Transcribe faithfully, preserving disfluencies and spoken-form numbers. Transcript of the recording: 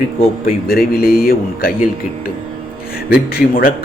கோப்பை விரைவிலேயே உன் கையில் கிட்டும். வெற்றி முழக்க.